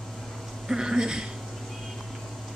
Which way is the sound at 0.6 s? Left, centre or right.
Centre.